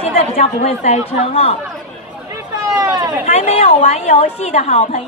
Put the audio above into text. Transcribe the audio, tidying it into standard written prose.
现在比较不会塞车哈。还没有玩游戏的好朋友。